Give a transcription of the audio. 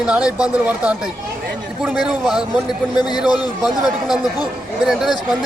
నానా ఇబ్బందులు పడుతూ ఉంటాయి. ఇప్పుడు మీరు ఇప్పుడు మేము ఈరోజు బంద్ పెట్టుకున్నందుకు మీరు వెంటనే.